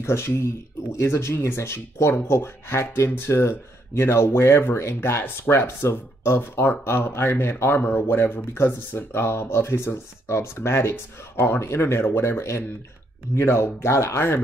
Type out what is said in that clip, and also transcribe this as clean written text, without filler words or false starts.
Because she is a genius and she quote unquote hacked into, you know, wherever and got scraps of Iron Man armor or whatever because of his schematics are on the internet or whatever, and, you know, got an Iron